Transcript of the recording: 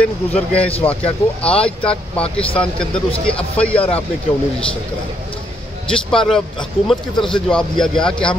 दिन गुजर गए इस वाक़या को, आज तक पाकिस्तान के अंदर उसकी FIR आपने क्यों नहीं रजिस्टर कराई? जिस पर हुकूमत की तरफ से जवाब दिया गया कि हम।